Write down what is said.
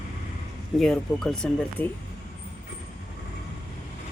இங்கே ஒரு பூக்கள் செம்பருத்தி.